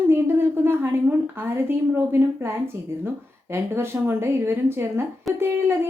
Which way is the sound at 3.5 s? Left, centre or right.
Right.